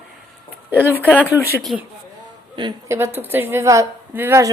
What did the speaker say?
Lodówka na kluczyki. Chyba tu ktoś wyważył.